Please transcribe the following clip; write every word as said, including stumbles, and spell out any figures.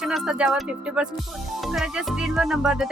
असतात, ज्यावर fifty percent करायच्या स्क्रीनवर नंबर देते.